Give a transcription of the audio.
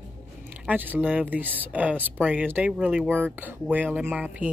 I just love these sprayers. They really work well in my opinion.